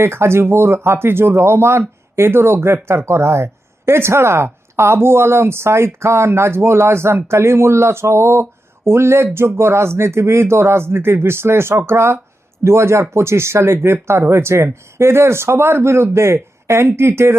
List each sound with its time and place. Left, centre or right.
0.0 s speech: right